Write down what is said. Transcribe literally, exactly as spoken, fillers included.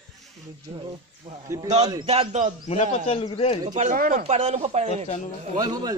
ଦଦା ଦଦା। ମୁନା ପଚାରିଲୁ କି ରେ? ଫୋପାଡ଼ି ଫୋପାଡ଼ି ଦଉନୁ, ଫୋପାଡ଼ି। ପଚାରୁନୁ।